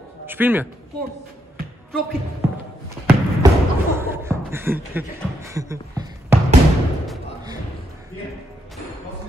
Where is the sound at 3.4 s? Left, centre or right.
Centre.